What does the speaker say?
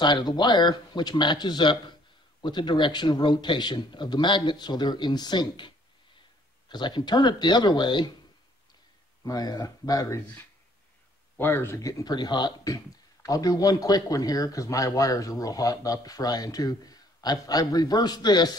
Side of the wire, which matches up with the direction of rotation of the magnet, so they're in sync. Because I can turn it the other way. My batteries, wires are getting pretty hot. I'll do one quick one here because my wires are real hot, about to fry in two. I've reversed this.